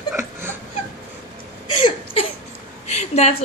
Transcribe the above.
That's